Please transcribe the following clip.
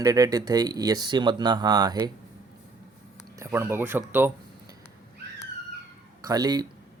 Candidate इथे SCमधनं हा आहे, ते आपण बघू शकतो. खाली.